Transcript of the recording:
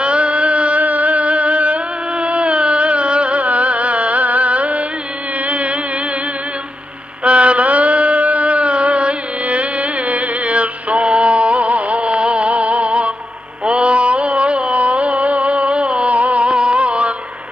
Ελέησον.